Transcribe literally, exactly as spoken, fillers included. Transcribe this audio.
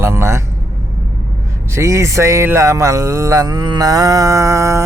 Mallanna, Srisaila Mallanna.